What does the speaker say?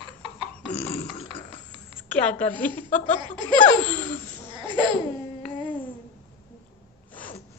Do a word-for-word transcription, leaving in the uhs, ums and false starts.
क्या कर रही हो?